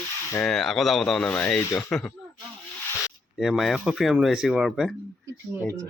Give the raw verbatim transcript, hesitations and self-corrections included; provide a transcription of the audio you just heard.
হে আকৌ যাব তাৰমানে মায়ে এইটো। এই মায়ে খফিৰাম লৈ আহিছে ঘৰৰ পৰা। এইটো।